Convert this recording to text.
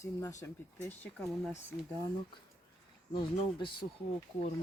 Всім нашим підписчикам у нас сніданок. Ну, знов без сухого корму.